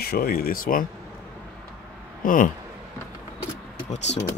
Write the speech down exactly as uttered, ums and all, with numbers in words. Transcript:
Show you this one. Huh. What's all